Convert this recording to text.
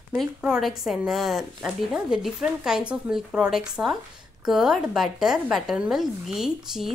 Milk products என்ன அப்படின்னா, the different kinds of milk products are curd, butter, buttermilk, ghee, cheese.